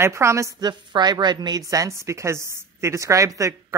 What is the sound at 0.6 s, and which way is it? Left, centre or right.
A woman's voice, right.